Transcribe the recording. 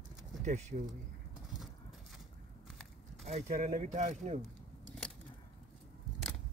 تشوی. ای تره نبی تاش نو.